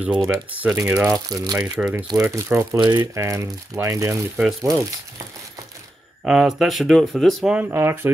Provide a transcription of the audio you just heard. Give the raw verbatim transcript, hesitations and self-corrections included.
It's all about setting it up and making sure everything's working properly and laying down your first welds. Uh, that should do it for this one. Oh, actually,